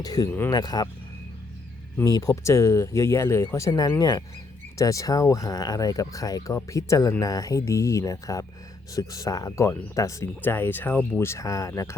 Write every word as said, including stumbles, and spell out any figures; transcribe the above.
ถึงนะครับ มีพบเจอเยอะแยะเลย เพราะฉะนั้นเนี่ย จะเช่าหาอะไรกับใครก็พิจารณาให้ดีนะครับ ศึกษาก่อนตัดสินใจเช่าบูชานะครับ